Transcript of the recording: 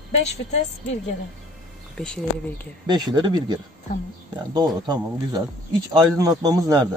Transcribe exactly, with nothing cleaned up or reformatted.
beş vites bir geri. beş ileri bir geri. beş ileri bir geri. Tamam. Yani doğru, tamam, güzel. İç aydınlatmamız nerede?